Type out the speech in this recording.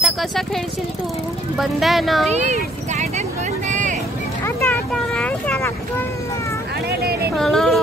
आता कसा खेळशील तू? बंद आहे ना. गार्डन बंद आहे. आता.